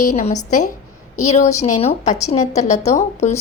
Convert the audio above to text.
నమస్తే. ఈరోజు నేను పచ్చి నెత్తళ్ళతో పులుసు.